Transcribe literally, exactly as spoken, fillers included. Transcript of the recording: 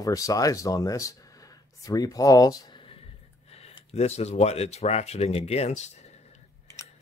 Oversized on this. Three pawls. This is what it's ratcheting against.